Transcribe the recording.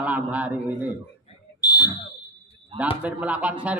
Malam hari ini Dampir melakukan.